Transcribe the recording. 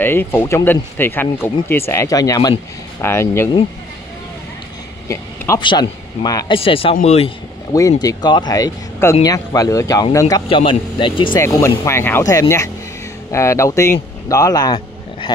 Để phủ chống đinh thì Khanh cũng chia sẻ cho nhà mình những option mà XC60 quý anh chị có thể cân nhắc và lựa chọn nâng cấp cho mình để chiếc xe của mình hoàn hảo thêm nha. Đầu tiên đó là hệ.